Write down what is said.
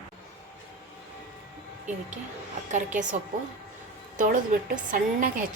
ಇದಕ್ಕೆ ಅಕ್ಕರಿಕೆ ಸೊಪ್ಪು ತೊಳೆದ್ಬಿಟ್ಟು ಸಣ್ಣಗೆ.